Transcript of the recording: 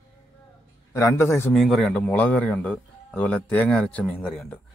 രണ്ട് സൈസ് മീൻ കറിയുണ്ട്, മുളക് കറിയുണ്ട്, അതുപോലെ തേങ്ങ അരച്ച മീൻ കറിയുണ്ട്.